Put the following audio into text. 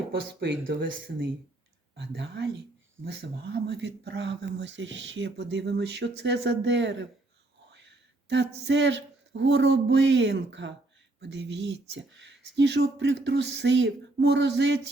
Поспить до весни. А далі ми з вами відправимося ще, подивимося, що це за дерево. Ой, та це ж горобинка. Подивіться, сніжок притрусив, морозець.